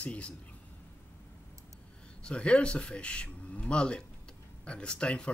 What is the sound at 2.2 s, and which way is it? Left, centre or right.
Speech, centre.